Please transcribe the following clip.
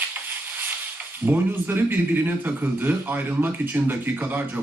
Boynuzları birbirine takıldı, ayrılmak için dakikalarca.